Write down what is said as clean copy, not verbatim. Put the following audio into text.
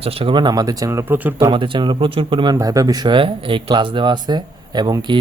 চেষ্টা করবেন। আমাদের চ্যানেলে প্রচুর পরিমাণ ভাইবা বিষয়ে এই ক্লাস দেওয়া আছে এবং কি।